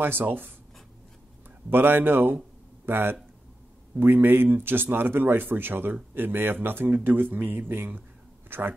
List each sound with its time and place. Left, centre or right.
0.0 s speech: right
1.7 s speech: right